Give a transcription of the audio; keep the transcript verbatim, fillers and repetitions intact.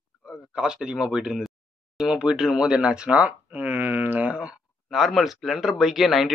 Cost அதிகமாக போயிட்டு இருந்தது. அதிகமாக போயிட்டு இருக்கும்போது என்னாச்சுன்னா, நார்மல் ஸ்ப்ளெண்டர் பைக்கே நைன்ட்டி.